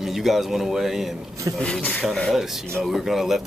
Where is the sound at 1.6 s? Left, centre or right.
Left.